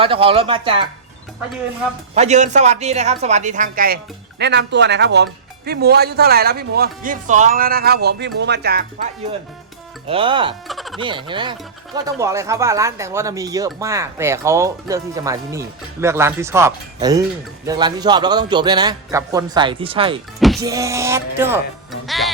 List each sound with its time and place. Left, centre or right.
0.0 s speech: centre
2.1 s speech: right
10.1 s speech: centre
10.7 s fowl: centre
11.0 s speech: centre
22.0 s music: centre